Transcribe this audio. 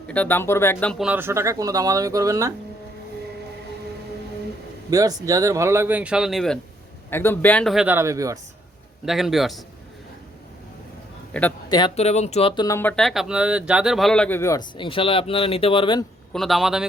এটার দাম পড়বে একদম 1500 টাকা, কোনো দামাদামি করবেন না ভিউয়ার্স। যাদের ভালো লাগবে ইনশাল্লাহ নেবেন, একদম ব্যান্ড হয়ে দাঁড়াবে ভিউয়ার্স। দেখেন ভিউয়ার্স, এটা 73 এবং 74 নাম্বার ট্যাগ। আপনাদের যাদের ভালো লাগবে ভিউয়ার্স ইনশাল্লাহ আপনারা নিতে পারবেন, কোনো দামাদামি।